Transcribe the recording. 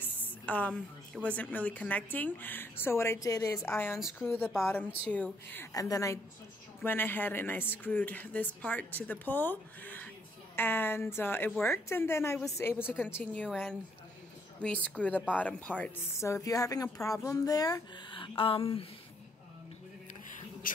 It wasn't really connecting. So what I did is I unscrewed the bottom two, and then I went ahead and I screwed this part to the pole, and it worked. And then I was able to continue and re-screw the bottom parts. So if you're having a problem there,